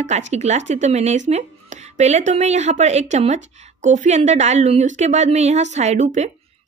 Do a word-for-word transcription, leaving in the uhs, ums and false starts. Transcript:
कांच की गिलास थी तो मैंने इसमें पहले तो मैं यहाँ पर एक चम्मच कॉफ़ी अंदर डाल लूँगी। उसके बाद मैं यहाँ साइडों पे।